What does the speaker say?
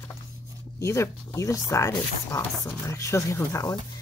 Either side is awesome, actually, on that one.